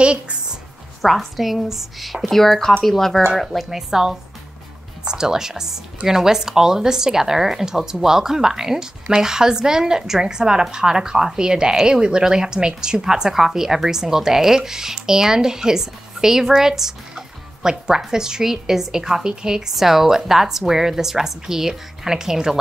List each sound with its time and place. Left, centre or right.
0.0 s a sound: right
1.0 s a woman's voice: centre
3.7 s a woman's voice: centre